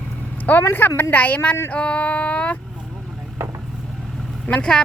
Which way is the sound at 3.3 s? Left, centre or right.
Right.